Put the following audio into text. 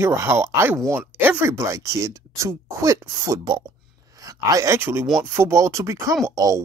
Here are how I want every black kid to quit football. I actually want football to become all